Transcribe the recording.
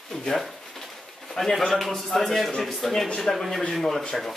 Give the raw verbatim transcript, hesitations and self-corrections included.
Idzie. A nie wiem, czy, ale nie wiem, czy, nie wiem, czy tego nie będzie miał lepszego.